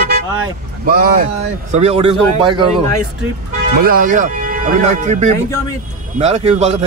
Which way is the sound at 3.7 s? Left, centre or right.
Right.